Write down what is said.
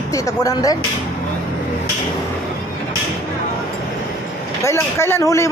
Tag 100? Kailan huli?